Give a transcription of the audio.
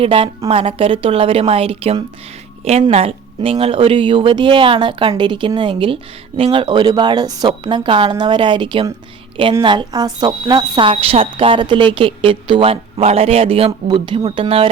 ഇടാൻ മനക്കരുത്തുള്ളവരുമായിരിക്കും. എന്നാൽ നിങ്ങൾ ഒരു യുവതിയെയാണ് കണ്ടിരിക്കുന്നതെങ്കിൽ നിങ്ങൾ ഒരുപാട് സ്വപ്നം കാണുന്നവരായിരിക്കും. എന്നാൽ ആ സ്വപ്ന സാക്ഷാത്കാരത്തിലേക്ക് എത്തുവാൻ വളരെയധികം ബുദ്ധിമുട്ടുന്നവരായിരിക്കും.